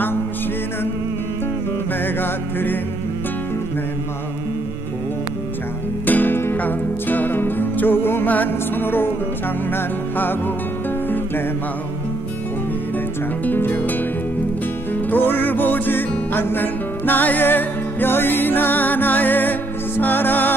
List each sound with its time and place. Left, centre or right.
2.0 s music: left
6.0 s music: left
13.5 s music: left
15.0 s music: left